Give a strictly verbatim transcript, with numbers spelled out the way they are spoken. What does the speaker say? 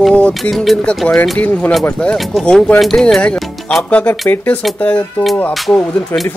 वो तीन दिन का क्वारंटीन होना पड़ता है, आपको होम क्वारंटीन रहेगा। आपका अगर पेड टेस्ट होता है तो आपको with in twenty.